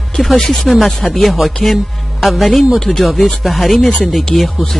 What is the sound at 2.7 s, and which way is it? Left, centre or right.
Speech, centre.